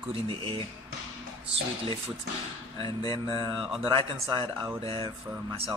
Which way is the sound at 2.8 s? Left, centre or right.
Right.